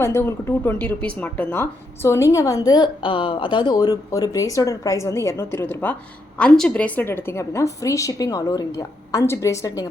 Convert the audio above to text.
வந்து உங்களுக்கு 220 ருபீஸ் மட்டும்தான். ஸோ நீங்கள் வந்து அதாவது ஒரு பிரேஸ்லெட்டோட ப்ரைஸ் வந்து 220 ரூபா. 5 பிரேஸ்லெட் எடுத்தீங்க அப்படின்னா free shipping all over India. 5 bracelet நீங்கள்.